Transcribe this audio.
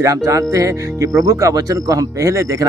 हम जानते हैं कि प्रभु का वचन को हम पहले देखना।